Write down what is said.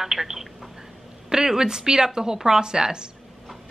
Turkey. But it would speed up the whole process.